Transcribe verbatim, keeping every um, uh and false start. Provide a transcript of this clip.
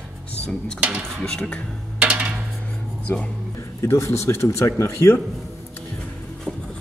Das sind insgesamt vier Stück. So, die Durchflussrichtung zeigt nach hier.